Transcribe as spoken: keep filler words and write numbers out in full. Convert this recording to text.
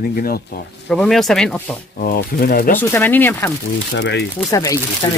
جنيه قطاع. أربعمية وسبعين قطاع. آه في منها ده مش وتمانين يا محمد. وسبعين. وسبعين تمام.